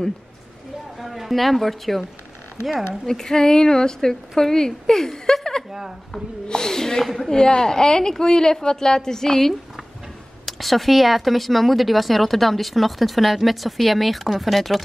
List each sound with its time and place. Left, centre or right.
0.9 s a woman's voice: centre
3.1 s a woman's voice: centre
5.7 s speech: centre
6.4 s a woman's voice: centre